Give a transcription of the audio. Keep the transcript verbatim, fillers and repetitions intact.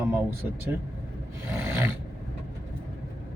House જ છે.